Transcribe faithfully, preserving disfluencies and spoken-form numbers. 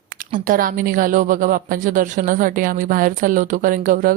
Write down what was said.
तर आम्ही निघालो बघा बाप्पांच्या दर्शनासाठी. आम्ही बाहेर चाललो होतो, कारण गौरा.